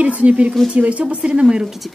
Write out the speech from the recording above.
Сегодня перекрутила, и все, посмотри на мои руки теперь.